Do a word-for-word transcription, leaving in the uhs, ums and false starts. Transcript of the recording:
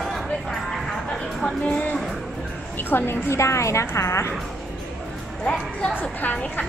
ด้วยกันนะคะก็อีกคนนึง อีกคนนึงที่ได้นะคะ และเครื่องสุดท้ายค่ะ